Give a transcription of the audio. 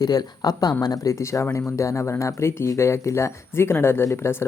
Serial. ಅಪ್ಪ ಅಮ್ಮನ ಪ್ರೀತಿ ಶ್ರಾವಣಿ ಮುಂದೆ ಅನಾವರಣ, ಪ್ರೀತಿ ಈಗ ಯಾಕಿಲ್ಲ? ಜೀ ಕನ್ನಡದಲ್ಲಿ ಪ್ರಸಾರ.